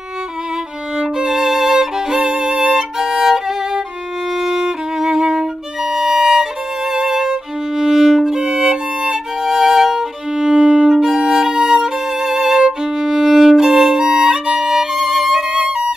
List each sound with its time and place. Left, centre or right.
0.9 s violin: centre
2.2 s music: centre
4.4 s violin: centre
10.3 s music: centre
15.5 s music: right